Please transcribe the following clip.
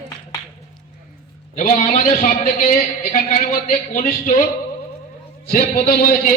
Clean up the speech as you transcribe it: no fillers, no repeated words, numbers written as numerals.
এবং আমাদের সব থেকে এখানকার মধ্যে কনিষ্ঠ, সে প্রথম হয়েছে।